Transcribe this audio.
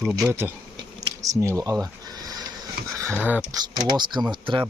Робити сміло, але з полосками треба.